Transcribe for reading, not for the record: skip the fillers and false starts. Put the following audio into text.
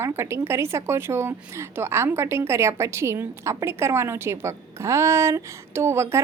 Cutting કરી શકો છો. તો આમ કટિંગ કર્યા પછી આપણે કરવાનો છે વઘાર. તો વઘાર.